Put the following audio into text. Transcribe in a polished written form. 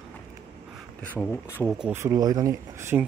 で、そうこうする間に新